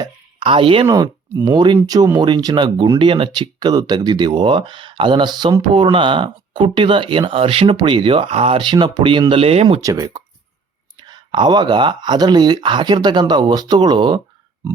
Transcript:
ಆ ಏನು 3 ಇಂಚು 3 ಇಂಚಿನ ಗುಂಡಿಯನ್ನು ಚಿಕ್ಕದು ತೆಗೆದಿದ್ದೀವೋ ಅದನ್ನು ಸಂಪೂರ್ಣ ಕುಟ್ಟಿದ ಏನು ಅರಿಶಿನ ಪುಡಿ ಇದೆಯೋ ಆ ಅರಿಶಿನ ಪುಡಿಯಿಂದಲೇ ಮುಚ್ಚಬೇಕು. ಆವಾಗ ಅದರಲ್ಲಿ ಹಾಕಿರ್ತಕ್ಕಂಥ ವಸ್ತುಗಳು.